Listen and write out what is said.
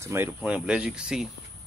Tomato plant. But as you can see,